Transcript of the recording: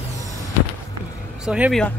So here we are.